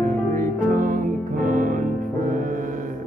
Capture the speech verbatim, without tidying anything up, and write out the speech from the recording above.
Every tongue confess.